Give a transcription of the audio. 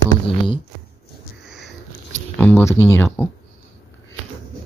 람보르기니, 람보르기니라고?